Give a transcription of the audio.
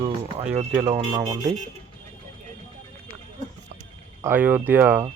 అయోధ్యలో ఉన్నామండి. అయోధ్య.